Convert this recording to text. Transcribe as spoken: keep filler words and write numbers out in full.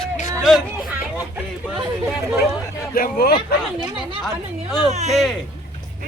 หนึ่งโอเคเบอร์หนึ่ง แจมโบ ขอหนึ่งนิ้วหน่อยแม่ขอหนึ่งนิ้ว โอเค.